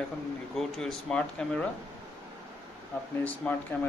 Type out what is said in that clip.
এখন go to your smart camera. আপনি smart camera.